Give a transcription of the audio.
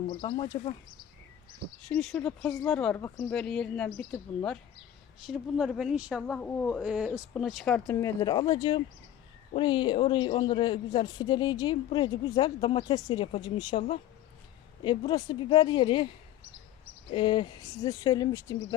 Buradan mı acaba? Şimdi şurada pazılar var. Bakın böyle yerinden bitti bunlar. Şimdi bunları ben inşallah o ıspana çıkarttığım yerleri alacağım. Orayı onları güzel fideleyeceğim. Buraya da güzel domates yeri yapacağım inşallah. Burası biber yeri. Size söylemiştim biber.